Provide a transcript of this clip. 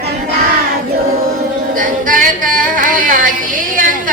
ಗಂಗಳಕ ಹಾಲಾಗಿ.